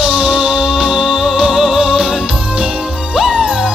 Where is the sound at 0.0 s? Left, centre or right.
Right.